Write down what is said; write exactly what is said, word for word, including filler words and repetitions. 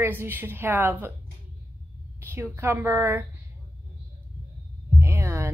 Is you should have cucumber and